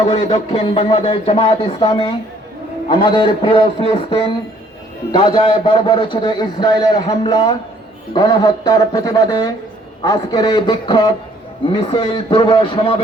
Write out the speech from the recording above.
দক্ষিণ বাংলাদেশ জামাত ইসলামী আমাদের প্রিয় ফিলিস্তিন গাজায় বর্বরোচিত ইসরায়েলের হামলা, গণহত্যার প্রতিবাদে আজকের এই বিক্ষোভ মিছিল পূর্ব সমাবেশ।